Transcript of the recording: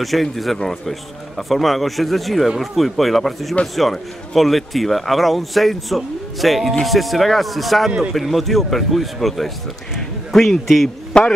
Docenti servono a questo, a formare una coscienza civica, per cui poi la partecipazione collettiva avrà un senso se gli stessi ragazzi sanno per il motivo per cui si protesta. Quindi.